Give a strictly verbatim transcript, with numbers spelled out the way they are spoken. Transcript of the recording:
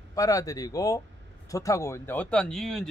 빨아들이고 좋다고 이제 어떠한 이유인지.